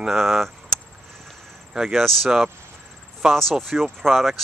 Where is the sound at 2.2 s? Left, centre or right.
Centre.